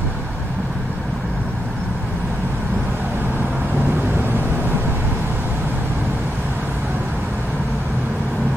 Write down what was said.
(no speech)